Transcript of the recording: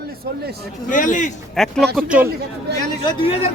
1 লক্ষ 40।